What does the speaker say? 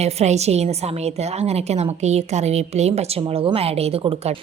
Fry ചെയ്യുന്ന സമയത്ത് അങ്ങനെയൊക്കെ നമുക്ക് ഈ കറിവേപ്പിലയും പച്ചമുളകും ആഡ് ചെയ്ത് കൊടുക്കാം.